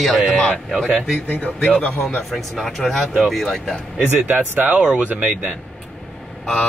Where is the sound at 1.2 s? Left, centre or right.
Left.